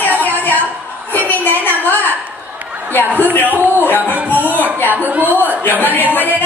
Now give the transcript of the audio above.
เดี๋ยวเดี๋ยวเดี๋ยวพี่มินแนะนำว่า อย่าเพิ่งพูด อย่าเพิ่งพูด อย่าเพิ่งพูด อย่าเพิ่งพูด ไม่ได้